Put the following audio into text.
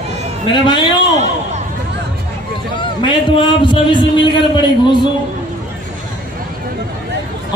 मेरे भाइयों, मैं तो आप सभी से मिलकर बड़ी खुश हूँ।